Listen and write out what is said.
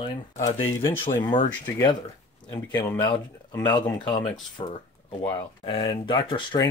They eventually merged together and became Amalgam Comics for a while. And Doctor Strange.